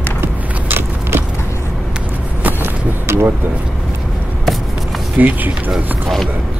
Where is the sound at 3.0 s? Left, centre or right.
Right.